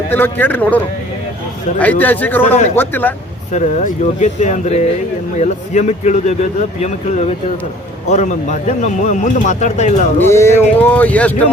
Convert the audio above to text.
ಕೇಳ್ರಿ ನೋಡೋಣ. ಐತಿಹಾಸಿಕ ರೋಡ್ ಅವ್ನಿಗೆ ಗೊತ್ತಿಲ್ಲ. ಸರ್, ಯೋಗ್ಯತೆ ಅಂದ್ರೆ ಏನು? ಎಲ್ಲ CM ಕೇಳೋದು ಯೋಗ್ಯತೆ, PM ಕೇಳೋದು ಯೋಗ್ಯತೆ ಸರ್. ಅವ್ರ ಮಾಧ್ಯಮ ನಮ್ಮ ಮುಂದೆ ಮಾತಾಡ್ತಾ ಇಲ್ಲ ಅವರು. ನೀವು ಎಷ್ಟು.